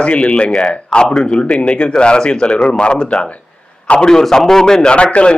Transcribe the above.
அரசியல் இல்லைங்க அப்படின்னு சொல்லிட்டு இன்னைக்கு இருக்கிற அரசியல் தலைவர்கள் மறந்துட்டாங்க. அப்படி ஒரு சம்பவமே நடக்கலைங்க.